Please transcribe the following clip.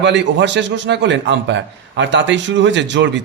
বলেই ওভার শেষ ঘোষণা করলেন আম্পায়ার, আর তাতেই শুরু হয়েছে জোর।